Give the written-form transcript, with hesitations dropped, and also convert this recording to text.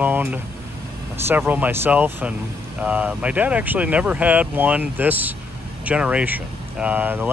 Owned several myself, and my dad actually never had one this generation. The